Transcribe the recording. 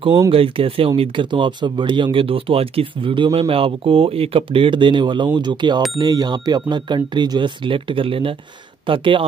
Guys, कैसे हैं? उम्मीद करता हूँ आप सब बढ़िया होंगे। दोस्तों आज की इस वीडियो में मैं आपको एक अपडेट देने वाला हूँ, जो कि आपने यहाँ पे अपना कंट्री जो है सिलेक्ट कर लेना है, ताकि।